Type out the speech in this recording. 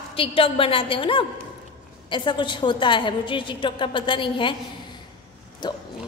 TikTok बनाते हो ना, ऐसा कुछ होता है, मुझे टिकटॉक का पता नहीं है। तो।